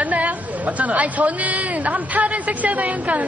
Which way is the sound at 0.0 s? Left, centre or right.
Right.